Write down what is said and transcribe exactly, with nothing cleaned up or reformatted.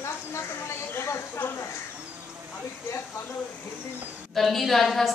Dalli Rajha.